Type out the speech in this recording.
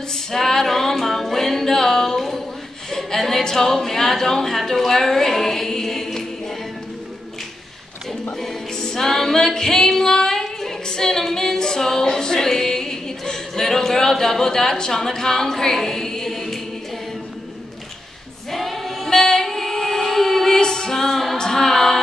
Sat on my window and they told me I don't have to worry. Summer came like cinnamon so sweet. Little girl double dutch on the concrete. Maybe sometime.